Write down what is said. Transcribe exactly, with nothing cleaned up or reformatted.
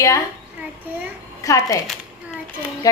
खात आहे.